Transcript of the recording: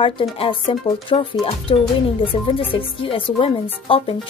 Martin S. Semple Trophy after winning the 76th U.S. Women's Open.